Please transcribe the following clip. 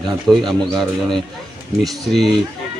ଦେହାନ୍ତ ହୋଇ ଆମ ଗାଁର ଜଣେ ମିସ୍ତ୍ରୀ।